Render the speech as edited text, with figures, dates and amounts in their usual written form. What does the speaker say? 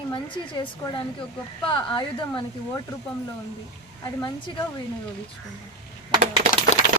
మంచి చేసుకోవడానికి ఒక గొప్ప ఆయుధం మనకి ఓటు రూపంలో ఉంది. అది మంచిగా వినియోగించుకుందాం. ధన్యవాదాలు.